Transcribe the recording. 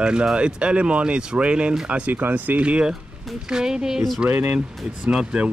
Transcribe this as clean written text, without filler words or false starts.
And it's early morning, it's raining, as you can see here. It's raining. It's raining. It's not the